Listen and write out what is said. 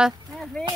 แม่ฟี